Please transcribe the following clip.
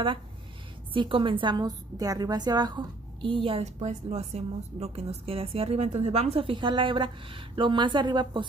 Si comenzamos de arriba hacia abajo y ya después lo hacemos lo que nos quede hacia arriba. Entonces vamos a fijar la hebra lo más arriba posible.